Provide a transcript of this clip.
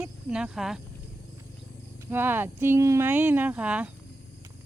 ดนะคะ ว่าจริงไหมนะคะ